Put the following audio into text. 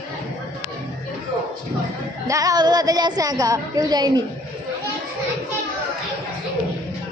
দাঁড়াও, দাঁড়াতে যাচ্ছে একা, কেউ যায়নি।